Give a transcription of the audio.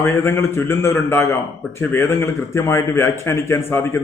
വേദങ്ങൾ ചൊല്ലുന്നവരുണ്ടാകാം, പക്ഷെ വേദങ്ങൾ കൃത്യമായിട്ട് വ്യാഖ്യാനിക്കാൻ സാധിക്കുന്ന